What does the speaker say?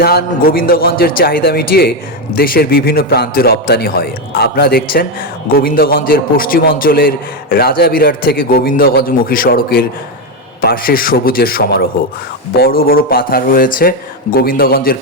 ধান গোবিন্দগঞ্জের চাহিদা মিটিয়ে দেশের বিভিন্ন প্রান্তে রপ্তানি হয়। আপনারা দেখছেন গোবিন্দগঞ্জের পশ্চিম অঞ্চলের রাজাবিরাট থেকে গোবিন্দগঞ্জমুখী সড়কের পাশে সবুজের সমারোহ, বড় বড় পাথার রয়েছে গোবিন্দগঞ্জের।